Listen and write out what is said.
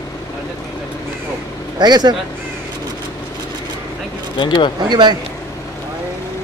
Thank you sir. Thank you bye. Thank you bye.